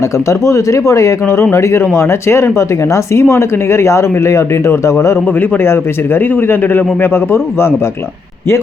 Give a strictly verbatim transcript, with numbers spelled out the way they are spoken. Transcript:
வணக்கம். தற்போது திரைப்பட இயக்குனரும் நடிகருமான சேரன் பார்த்தீங்கன்னா சீமானுக்கு நிகர் யாரும் இல்லை அப்படின்ற ஒரு தகவலை ரொம்ப வெளிப்படையாக பேசியிருக்காரு. இது குறித்த அந்த வீடியோல முழுமையாக பார்க்க போறோம். வாங்க பார்க்கலாம்.